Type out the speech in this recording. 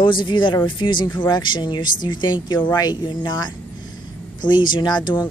Those of you that are refusing correction, you think you're right. You're not. Please, you're not doing